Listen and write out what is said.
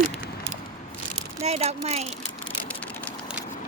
ได้ดอกไม้